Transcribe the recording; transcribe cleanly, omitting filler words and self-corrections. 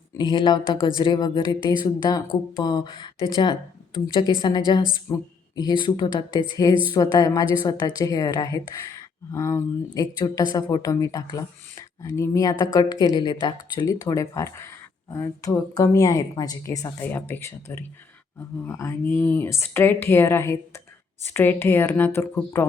हे लावता गजरे वगैरे, ते सुद्धा खूप त्याच्या तुमच्या केसांना ज्या हे सूट होतात तेच. हे स्वतः माझे स्वतःचे हेअर आहेत. एक छोटासा फोटो मी टाकला आणि मी आता कट केलेले आहेत ॲक्च्युली थोडेफार, कमी आहेत माझे केस आता यापेक्षा तरी. आणि स्ट्रेट हेअर आहेत. स्ट्रेट हेअरना तर खूप प्रॉब्लेम.